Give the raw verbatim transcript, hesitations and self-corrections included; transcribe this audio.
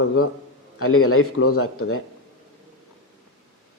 ಅಲ್ಲಿಗೆ life close ಆಗ್ತದೆ.